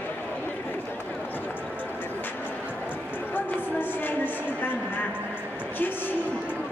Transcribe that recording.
本日の試合の審判は球審。